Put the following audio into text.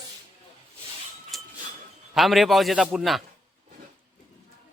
थांब रे, पाऊस येता पुन्हा.